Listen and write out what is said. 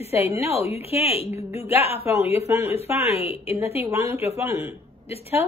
Say, no, you can't. You got a phone. Your phone is fine. There's nothing wrong with your phone. Just tell